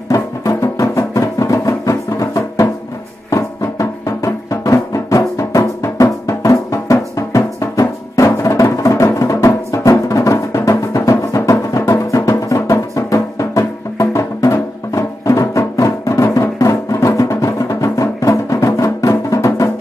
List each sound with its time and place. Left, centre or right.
0.1 s music: left